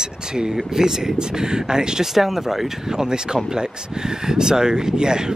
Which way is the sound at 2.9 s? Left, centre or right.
Right.